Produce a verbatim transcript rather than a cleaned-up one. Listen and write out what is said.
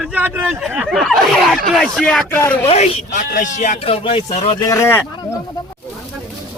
अठराशे अकरा रुपये, अठराशे अकरा रुपये सर्व रे.